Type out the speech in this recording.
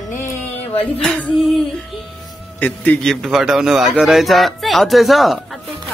यति gift पठाउनु भएको रहेछ। अझै छ?